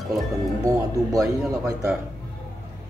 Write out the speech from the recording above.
Colocando um bom adubo aí, ela vai estar.